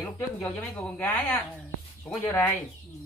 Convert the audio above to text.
Lúc trước vô với mấy cô con gái á, cũng có vô đây.